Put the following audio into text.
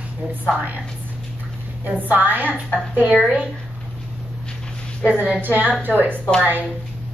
In science. In science, a theory is an attempt to explain